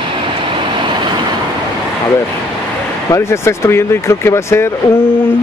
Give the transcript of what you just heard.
A ver. Mari se está extrayendo y creo que va a ser un...